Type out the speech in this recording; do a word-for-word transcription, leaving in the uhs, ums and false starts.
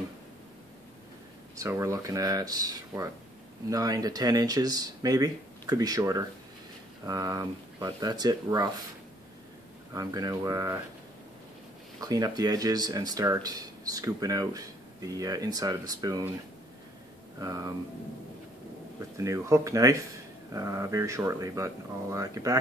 So we're looking at, what, nine to ten inches maybe? Could be shorter. Um, but that's it rough. I'm gonna uh, clean up the edges and start scooping out the uh, inside of the spoon um, with the new hook knife uh, very shortly, but I'll uh, get back.